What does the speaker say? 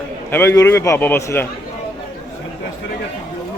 Hemen yorum yap abi babasına.